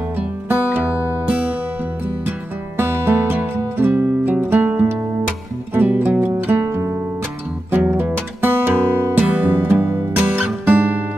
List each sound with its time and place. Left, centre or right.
0.5 s music: right
2.8 s music: right
7.7 s music: centre
8.0 s music: right
9.2 s music: right